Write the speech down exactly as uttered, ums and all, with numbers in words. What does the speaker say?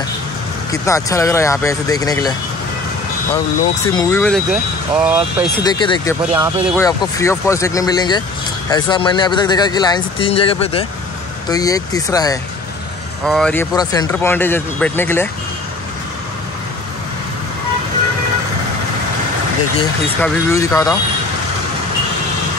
कितना अच्छा लग रहा है यहाँ पे ऐसे देखने के लिए। और लोग सिर्फ मूवी में देखते हैं और पैसे दे के देखते हैं, पर यहाँ पे देखो आपको free of cost देखने मिलेंगे। ऐसा मैंने अभी तक देखा कि लाइन से तीन जगह पे थे, तो ये एक तीसरा है। और ये पूरा सेंटर पॉइंट है बैठने के लिए। देखिए इसका भी व्यू दिखाता हूँ।